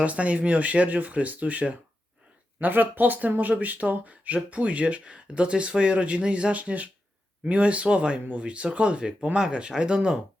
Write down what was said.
Wzrastanie w miłosierdziu w Chrystusie. Na przykład postem może być to, że pójdziesz do tej swojej rodziny i zaczniesz miłe słowa im mówić, cokolwiek, pomagać, I don't know.